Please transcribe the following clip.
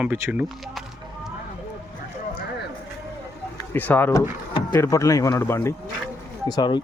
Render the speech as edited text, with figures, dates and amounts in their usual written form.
పంపించిండు. ఈ సారు ఎయిర్పోర్ట్లోనే ఇవ్వన్నాడు బండి. ఈ సారు.